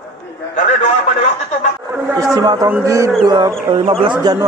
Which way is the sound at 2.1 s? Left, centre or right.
Right.